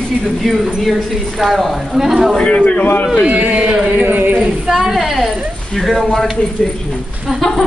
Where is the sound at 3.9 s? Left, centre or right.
Right.